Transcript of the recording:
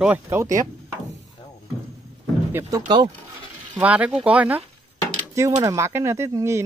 Rồi, câu tiếp. Tiếp tục câu. Và đây cô coi nó. Chứ mà nói mắc cái này thì nghỉ.